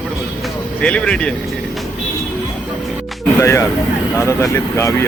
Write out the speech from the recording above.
Celebrity आहे. तयार. दादा चाललेत गावी.